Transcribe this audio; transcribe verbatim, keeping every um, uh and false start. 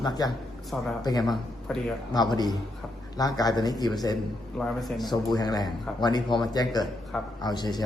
หนักยัง สอบแล้ว เป็นไงบ้าง พอดีครับ มาพอดี ครับ ร่างกายตอนนี้กี่เปอร์เซ็นต์ ร้อยเปอร์เซ็นต์ สมบูรณ์แข็งแรง ครับ วันนี้พอมาแจ้งเกิด ครับ เอาชัยช